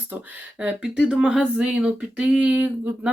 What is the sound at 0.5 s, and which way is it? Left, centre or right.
Speech, centre.